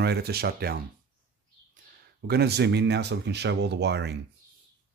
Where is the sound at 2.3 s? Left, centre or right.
Right.